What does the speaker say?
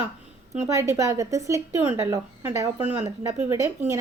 അപ്പോൾ അടിഭാഗത്ത് സ്ലിറ്റും ഉണ്ടല്ലോ, കണ്ടോ, ഓപ്പൺ വന്നിട്ടുണ്ട്. അപ്പോൾ ഇവിടെ ഇങ്ങനെ.